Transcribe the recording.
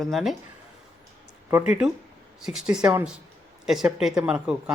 ఉందండి. 2267 SFT అయితే మనకు.